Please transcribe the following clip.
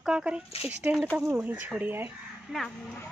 का करें, स्टैंड तो हम वहीं छोड़े आए। ना।